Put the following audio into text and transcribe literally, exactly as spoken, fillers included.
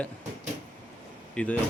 ഇത്.